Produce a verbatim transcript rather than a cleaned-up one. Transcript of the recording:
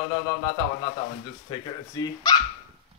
No, no, no, not that one, not that one. Just take it. See?